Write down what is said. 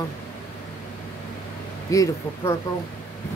Beautiful purple.